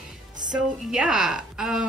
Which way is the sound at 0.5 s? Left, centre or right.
Centre.